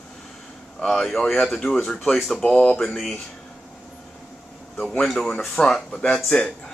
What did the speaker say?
All you have to do is replace the bulb and the window in the front, but that's it.